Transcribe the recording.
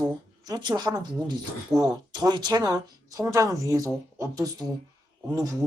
쇼츠를 하는 부분도 있고요. 저희 채널 성장을 위해서 어쩔 수 없는 부분.